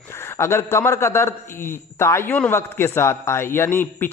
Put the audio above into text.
अगर कमर का दर्द तअय्युन वक्त के साथ आए, यानी।